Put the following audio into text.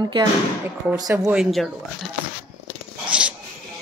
क्या एक हॉर्स है वो इंजर्ड हुआ था।